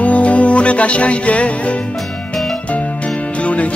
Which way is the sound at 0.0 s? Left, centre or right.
Left.